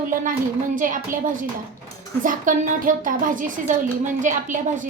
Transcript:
नाही म्हणजे आपल्या भाजीला, झाकण न ठेवता भाजी शिजवली म्हणजे आपल्या भाजी.